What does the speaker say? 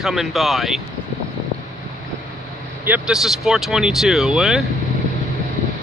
Coming by. Yep, this is 422. Eh?